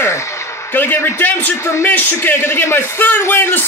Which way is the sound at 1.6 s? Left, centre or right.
Left.